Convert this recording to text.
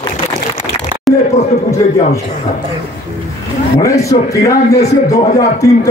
प्रश्न पूछने की आवश्यकता है। 1993 से 2003 तक।